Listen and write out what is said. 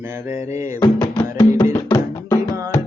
உன்னதரே உம் மறைவில் தங்கி.